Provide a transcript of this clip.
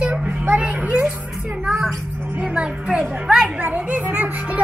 But it used to not be my favorite ride, but it is now.